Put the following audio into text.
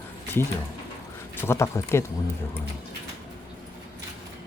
뒤져. 죽었다 깨도 못 이겨, 그거는.